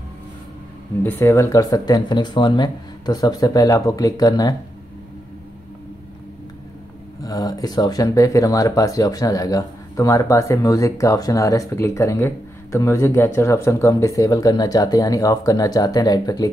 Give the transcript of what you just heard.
Disable कर सकते हैं इन्फिनिक्स फ़ोन में। तो सबसे पहले आपको क्लिक करना है इस ऑप्शन पे, फिर हमारे पास ये ऑप्शन आ जाएगा। तो हमारे पास ये म्यूज़िक का ऑप्शन आ रहा है, इस पर क्लिक करेंगे। तो music gestures option को हम डिसेबल करना चाहते हैं यानी ऑफ करना चाहते हैं, राइट पे क्लिक।